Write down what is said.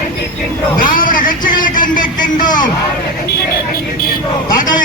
திராவிட கட்சிகளை கண்டிக்கின்றோம். தடை.